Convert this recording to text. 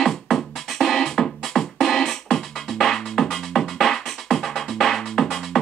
(no speech)